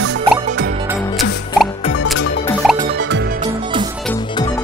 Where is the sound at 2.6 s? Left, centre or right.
Centre.